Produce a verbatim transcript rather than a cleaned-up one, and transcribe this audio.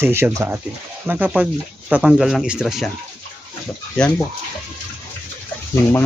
Sa atin. Nakapagtatanggal ng stress yan. So, yan po. Yung mga